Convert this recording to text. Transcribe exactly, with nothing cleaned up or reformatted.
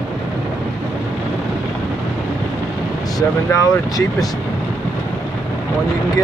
Seven dollar cheapest one you can get.